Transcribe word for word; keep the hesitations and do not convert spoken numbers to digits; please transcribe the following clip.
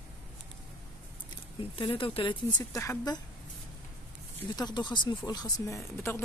تلاتة وتلاتين ست حبة، بتاخدوا خصم فوق الخصم، بتاخدوا.